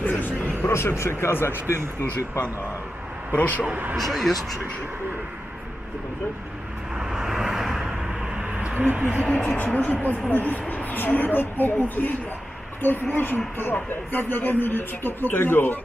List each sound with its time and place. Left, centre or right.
0.0 s music: left
0.6 s speech: left
1.7 s speech: left
3.3 s speech: left
3.9 s speech: centre
6.9 s vehicle: centre
8.6 s a sound: right
9.4 s speech: left